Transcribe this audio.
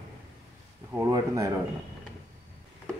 ഹോളുമായിട്ട് നേരെ വരണം.